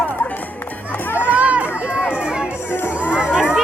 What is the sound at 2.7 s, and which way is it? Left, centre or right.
Music, left.